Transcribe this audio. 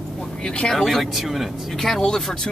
You can't hold it. That'll be like 2 minutes. You can't hold it for 2